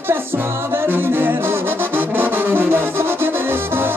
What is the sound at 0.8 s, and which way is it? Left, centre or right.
Brass instrument, right.